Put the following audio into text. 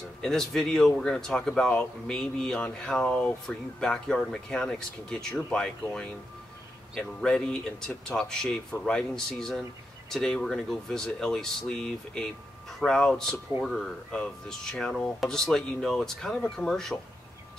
In this video, we're going to talk about maybe on how for you backyard mechanics can get your bike going and ready and tip-top shape for riding season. Today we're going to go visit LA Sleeve, a proud supporter of this channel. I'll just let you know it's kind of a commercial.